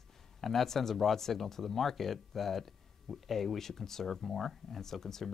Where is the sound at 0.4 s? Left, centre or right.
Centre.